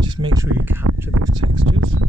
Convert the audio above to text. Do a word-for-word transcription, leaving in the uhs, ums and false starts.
Just make sure you capture those textures.